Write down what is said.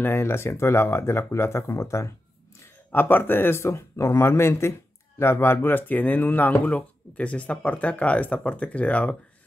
el asiento de la culata como tal. Aparte de esto, normalmente las válvulas tienen un ángulo, que es esta parte de acá, esta parte que se da.